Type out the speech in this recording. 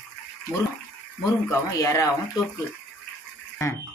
முருங்கைக்காவும் எறாவும் தொக்கு.